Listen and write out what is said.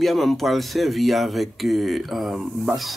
Premyèman, m pral sèvi avèk bas.